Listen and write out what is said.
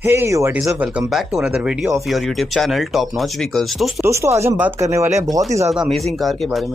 Hey yo, what is up, welcome back to another video of your YouTube channel Top Notch Vehicles। दोस्तों आज हम बात करने वाले हैं बहुत ही ज्यादा अमेजिंग कार के बारे में।